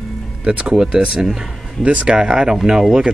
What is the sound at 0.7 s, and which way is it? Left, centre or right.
Speech, centre.